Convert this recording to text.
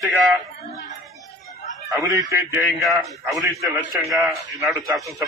అవినీతి ధ్యేయంగా, అవినీతి లక్ష్యంగా ఈనాడు శాసనసభ.